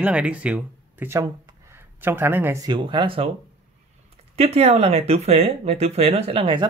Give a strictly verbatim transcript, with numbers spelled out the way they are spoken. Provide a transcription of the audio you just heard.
Là ngày Đinh Sửu. Thì trong trong tháng này ngày Sửu cũng khá là xấu. Tiếp theo là ngày Tứ Phế. Ngày Tứ Phế nó sẽ là ngày Giáp.